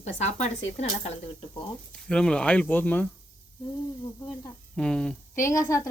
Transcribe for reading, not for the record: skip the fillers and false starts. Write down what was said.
இப்போ சாப்பாடு சேர்த்து நல்லா கலந்து விட்டுப்போம். இல்லை, ஆயில் போதுமா? ரொம்ப வேண்டாம். ம். தேங்காய் சாதம்.